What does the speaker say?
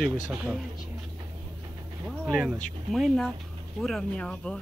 Высота. Леночка. Мы на уровне облаков.